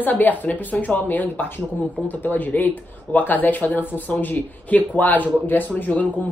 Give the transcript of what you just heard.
Aberto, né? Principalmente o Aubameyang partindo como um ponta pela direita, o Lacazette fazendo a função de recuar, principalmente jogando como